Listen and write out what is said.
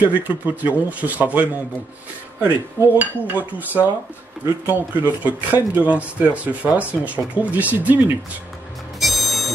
Avec le potiron, ce sera vraiment bon. Allez, on recouvre tout ça, le temps que notre crème de Munster se fasse, et on se retrouve d'ici 10 minutes.